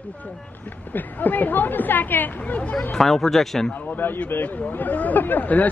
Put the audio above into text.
Oh wait, hold a second. Final projection. What about you, big?